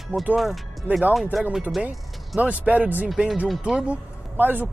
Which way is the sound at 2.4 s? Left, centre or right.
Right.